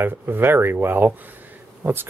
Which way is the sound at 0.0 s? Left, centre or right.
Right.